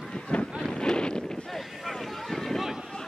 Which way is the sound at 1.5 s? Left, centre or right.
Centre.